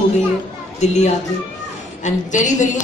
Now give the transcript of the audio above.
हो गई है दिल्ली आके, and very very.